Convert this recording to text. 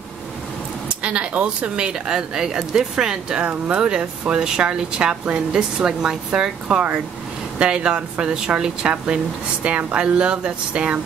And I also made a different motif for the Charlie Chaplin. This is like my third card that I done for the Charlie Chaplin stamp. I love that stamp.